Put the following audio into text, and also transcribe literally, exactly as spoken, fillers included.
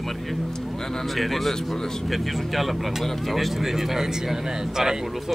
Ναι, ναι, ναι, πολλές, πολλές. Και αρχίζουν και άλλα πράγματα. Είναι έτσι, δεν είναι; Έτσι είναι, ναι. Παρακολουθώ.